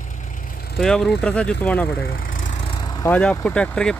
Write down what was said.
तो ये अब रूटर से जुतवाना पड़ेगा। आज आपको ट्रैक्टर के।